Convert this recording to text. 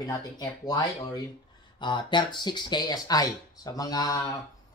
Nating FY or yung 36 KSI sa mga.